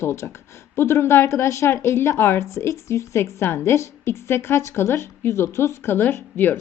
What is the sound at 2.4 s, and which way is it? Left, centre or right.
A woman's voice, left.